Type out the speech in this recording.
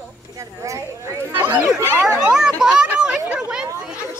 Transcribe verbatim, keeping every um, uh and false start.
Or, or a bottle if you're Lindsay.